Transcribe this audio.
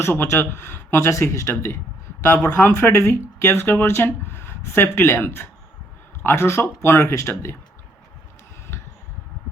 1785 খ্রিস্টাব্দে। তারপর Humphry Davy কী আবিষ্কার করেছেন? সেফটি ল্যাম্প, 1815 খ্রিস্টাব্দে।